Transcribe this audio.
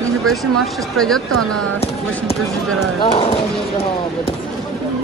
Типа, если Маша сейчас пройдет, то она 8 плюс забирает.